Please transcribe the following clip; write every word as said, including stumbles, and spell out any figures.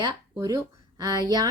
ഒരു യാൺ.